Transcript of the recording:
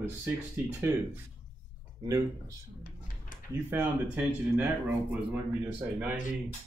Was 62 newtons. You found the tension in that rope was, what did we just say, 90?